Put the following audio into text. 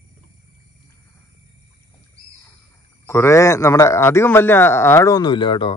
കുറേ നമ്മുടെ അധികം വലിയ ആഴമൊന്നുമില്ല കേട്ടോ.